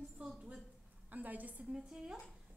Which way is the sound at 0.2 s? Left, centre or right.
Right.